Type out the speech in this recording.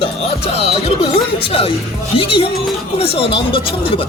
자, 여러분, 자, 이기형 꿈에서 나오는 거 처음 들어봤죠?